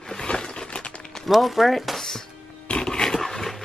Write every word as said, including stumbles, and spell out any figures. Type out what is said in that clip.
More bricks.